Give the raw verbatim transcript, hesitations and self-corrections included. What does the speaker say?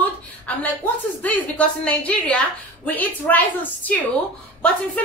I'm like, what is this? Because in Nigeria, we eat rice and stew, but in